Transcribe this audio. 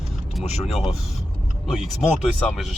Тому що в нього, ну, X-Mode той самий же.